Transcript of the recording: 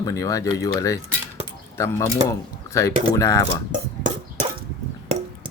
มื้อนี้ว่ายั่วๆ เลย ตำมะม่วงใส่ปูนาบ่